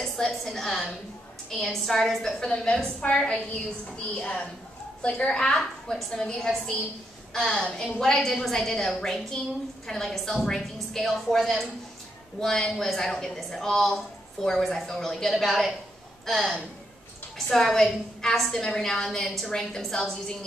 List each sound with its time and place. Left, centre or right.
0.0 s a woman's voice: centre